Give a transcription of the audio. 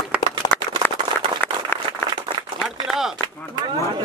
ಮಾಡ್ತೀರಾ?